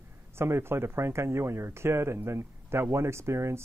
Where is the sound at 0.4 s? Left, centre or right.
Right.